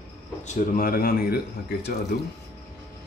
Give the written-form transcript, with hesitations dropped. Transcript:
ചെറുനാരങ്ങ നീര് ആക്കി വെച്ച അതും.